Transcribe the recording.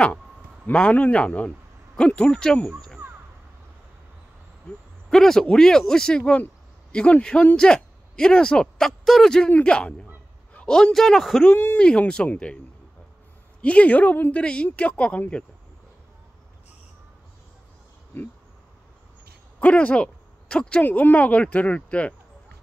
마느냐는 그건 둘째 문제인 거예요. 그래서 우리의 의식은 이건 현재 이래서 딱 떨어지는 게 아니야. 언제나 흐름이 형성되어 있는 거예요. 이게 여러분들의 인격과 관계되는 거예요. 그래서 특정 음악을 들을 때.